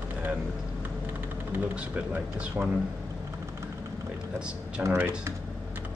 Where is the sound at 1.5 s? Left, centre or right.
Right.